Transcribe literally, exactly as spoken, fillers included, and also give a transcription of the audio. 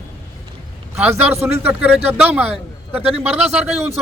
खासदार सुनील तटकरेच्या दम आहे तर त्यांनी मर्दासारखं येऊन.